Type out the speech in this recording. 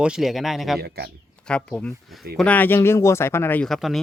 เฉลี่ยกันได้นะครับ เฉลี่ยกัน ครับผม ตี คุณอายังเลี้ยงวัวสายพันธุ์อะไรอยู่ครับตอนนี้?